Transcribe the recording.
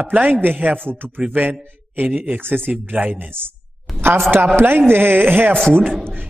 Applying the hair food to prevent any excessive dryness. After applying the hair food,